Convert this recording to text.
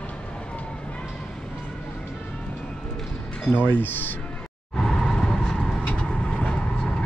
Nice.